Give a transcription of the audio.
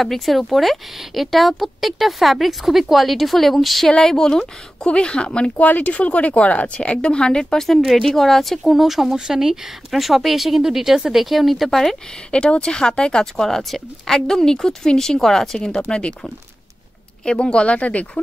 ফ্যাব্রিক্সের উপরে। এটা প্রত্যেকটা ফ্যাব্রিক্স খুবই কোয়ালিটিফুল এবং সেলাই বলুন খুবই মানে কোয়ালিটিফুল করে করা আছে, একদম 100% রেডি করা আছে, কোনো সমস্যা নেই। আপনার শপে এসে কিন্তু ডিটেলসে দেখেও নিতে পারেন। এটা হচ্ছে হাতায় কাজ করা আছে, একদম নিখুঁত ফিনিশিং করা আছে কিন্তু আপনারা দেখুন। এবং গলাটা দেখুন।